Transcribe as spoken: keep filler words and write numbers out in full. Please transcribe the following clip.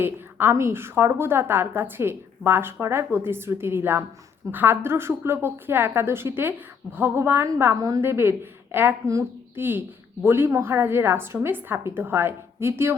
আমি সর্বদা তার কাছে বাস করার প্রতিশ্রুতি দিলাম। ভাদ্র শুক্লপক্ষিয়া একাদশীতে ভগবান বামনদেবের এক মূর্তি বলি মহারাজের আশ্রমে স্থাপিত হয়। দ্বিতীয়।